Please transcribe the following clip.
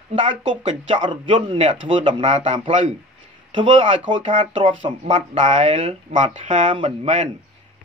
ដាវគប់កញ្ចក់រថយន្តអ្នកធ្វើដំណើរតាមផ្លូវ ធ្វើឲ្យខូចខាតទ្រព្យសម្បត្តិដែលបើថាមិនមែន។